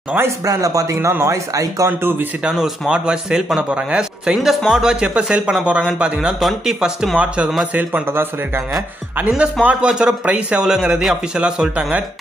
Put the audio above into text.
Noise பிராண்டில் பார்த்தீங்கன்னா noise icon 2 விசிட்டான்னு ஒரு smart watch sale பண்ண போகிறாங்க. ஸோ இந்த ஸ்மார்ட் வாட்ச் எப்போ சேல் பண்ண போகிறாங்கன்னு பார்த்தீங்கன்னா 21 மார்ச் அது மாதிரி சேல் பண்ணுறதா சொல்லியிருக்காங்க. அண்ட் இந்த ஸ்மார்ட் வாட்சோட ப்ரைஸ் எவ்வளோங்கிறதையும் அஃபிஷியலாக சொல்லிட்டாங்க.